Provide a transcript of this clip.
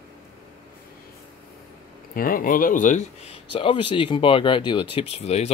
Alright, well that was easy. So obviously you can buy a great deal of tips for these.